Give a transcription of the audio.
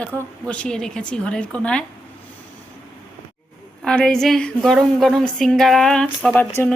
দেখো বসিয়ে রেখেছি ঘরের কোনায়। আর এই যে গরম গরম সিঙ্গারা সবার জন্য।